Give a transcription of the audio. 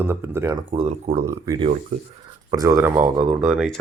പിന്തുണയാണ് കൂടുതൽ കൂടുതൽ വീഡിയോകൾക്ക് പ്രചോദനമാവുന്നത്. അതുകൊണ്ട് തന്നെ ഈ